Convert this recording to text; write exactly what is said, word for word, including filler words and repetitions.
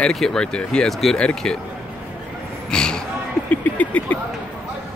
Etiquette right there. He has good etiquette.